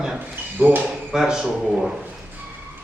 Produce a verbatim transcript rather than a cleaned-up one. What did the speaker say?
До першого.